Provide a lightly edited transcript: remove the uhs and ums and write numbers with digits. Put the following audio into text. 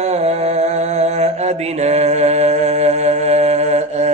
بناء.